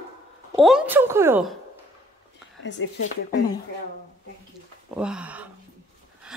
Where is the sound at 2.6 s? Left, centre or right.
Left.